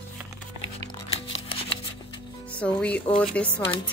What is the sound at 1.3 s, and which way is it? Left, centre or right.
Shuffling cards, left.